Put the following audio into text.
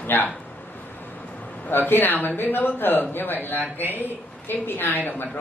Dạ. Khi nào mình biết nó bất thường? Như vậy là cái PI động mạch.